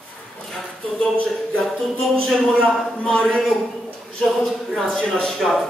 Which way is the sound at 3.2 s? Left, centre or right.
Centre.